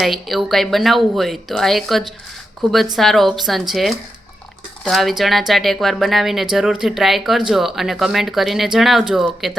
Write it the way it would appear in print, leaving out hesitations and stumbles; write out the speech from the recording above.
એવું કાંઈ બનાવવું હોય તો આ એક જ ખૂબ જ સારો ઓપ્શન છે. તો આવી ચણા ચાટ એકવાર બનાવીને જરૂરથી ટ્રાય કરજો અને કમેન્ટ કરીને જણાવજો કે.